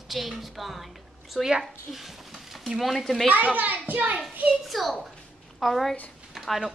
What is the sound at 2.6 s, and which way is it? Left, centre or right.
Speech, centre.